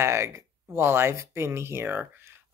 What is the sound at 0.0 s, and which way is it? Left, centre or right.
Speech, right.